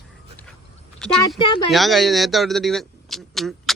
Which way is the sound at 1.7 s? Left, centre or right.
Centre.